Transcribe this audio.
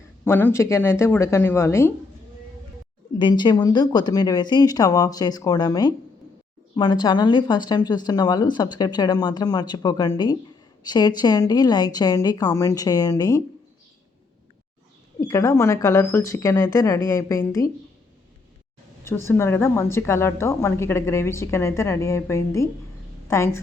మనం చికెన్ అయితే ఉడకనివ్వాలి. దించే ముందు కొత్తిమీర వేసి స్టవ్ ఆఫ్ చేసుకోవడమే. మన ఛానల్ని ఫస్ట్ టైం చూస్తున్న వాళ్ళు సబ్స్క్రైబ్ చేయడం మాత్రం మర్చిపోకండి. షేర్ చేయండి, లైక్ చేయండి, కామెంట్ చేయండి. ఇక్కడ మన కలర్ఫుల్ చికెన్ అయితే రెడీ అయిపోయింది. చూస్తున్నారు కదా, మంచి కలర్తో మనకి ఇక్కడ గ్రేవీ చికెన్ అయితే రెడీ అయిపోయింది. Thanks.